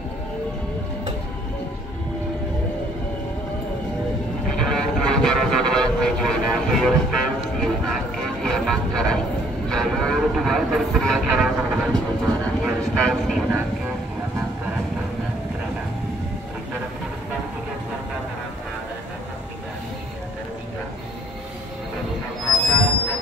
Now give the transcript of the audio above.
Jalur 2 tersedia kereta tujuan akhir Stasiun Angke via Manggarai. Jalur 2 tersedia kereta tujuan akhir Stasiun Angke via Manggarai dengan kereta. Periksa dan kembali tiket serta barang bawaan Anda, pastikan tidak tertinggal. Kembali.